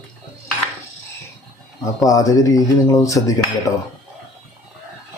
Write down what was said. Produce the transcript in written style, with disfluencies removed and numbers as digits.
ആ പാചക രീതി നിങ്ങളൊന്ന് ശ്രദ്ധിക്കണം കേട്ടോ.